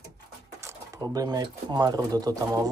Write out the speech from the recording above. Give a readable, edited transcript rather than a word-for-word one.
Probleme mari rău de tot am avut.